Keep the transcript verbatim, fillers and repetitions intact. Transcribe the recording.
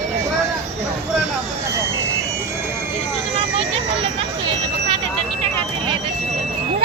তোমার মধ্যে পড়লে নষ্ট হয়ে যাবে, কাঠেরটা নিটা কাটলে।